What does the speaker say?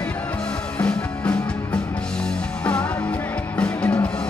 I came for you.